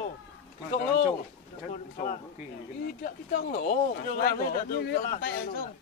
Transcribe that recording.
Kita ngong. Tidak, kita ngong.